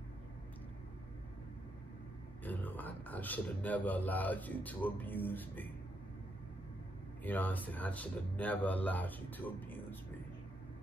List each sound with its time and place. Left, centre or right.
2.4 s a man's voice: centre
7.2 s a man's voice: centre